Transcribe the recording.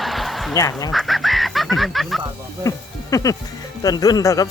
ยากยัง 0 บาทบอกเลย ต้นทุนเท่ากับ